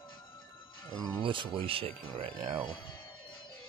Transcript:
I'm literally shaking right now.